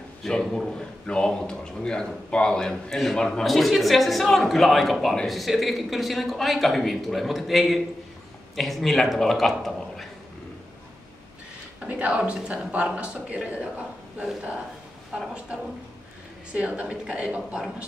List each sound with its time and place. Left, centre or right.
0.2 s a man's voice: centre
11.9 s speech: centre
16.5 s speech: centre